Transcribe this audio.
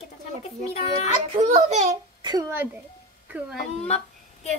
잘 먹겠습니다. 아, 그만해. 그만해. 그만해. 엄마.